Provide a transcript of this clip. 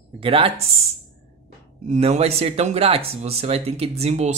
Grátis não vai ser tão grátis, você vai ter que desembolsar.